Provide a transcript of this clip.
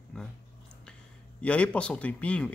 né? E aí passou um tempinho,